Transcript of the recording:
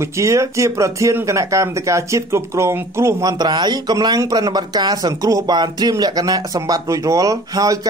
ជា ជាប្រធានគណៈកម្មាធិការជាតិគ្រប់គ្រងគ្រោះមហន្តរាយ កម្លាំងប្រតិបត្តិការសង្គ្រោះបានត្រៀមលក្ខណៈសម្បត្តិរួចរាល់ហើយ។